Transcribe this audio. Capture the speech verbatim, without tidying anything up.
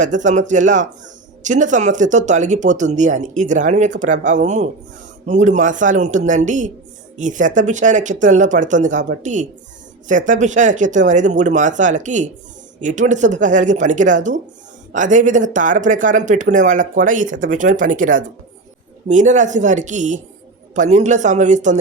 పెద్ద సమస్యలా చిన్న సమస్యతో తొలగిపోతుంది అని. ఈ గ్రహణం యొక్క ప్రభావము మూడు మాసాలు ఉంటుందండి. ఈ శతభిష నక్షత్రంలో పడుతుంది కాబట్టి శతభిష నక్షత్రం అనేది మూడు మాసాలకి ఎటువంటి శుభకార్యాలకి పనికిరాదు. అదేవిధంగా తార ప్రకారం పెట్టుకునే వాళ్ళకు కూడా ఈ శతభిషం పనికిరాదు. మీనరాశి వారికి పన్నెండులో సంభవిస్తుంది.